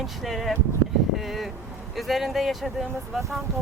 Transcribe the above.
Gençlere, üzerinde yaşadığımız vatan.